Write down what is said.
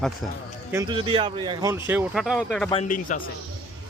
আচ্ছা। কিন্তু যদি এখন সে ওঠাটাও তো একটা বাইন্ডিংস আছে।